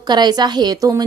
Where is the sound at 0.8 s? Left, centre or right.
Right.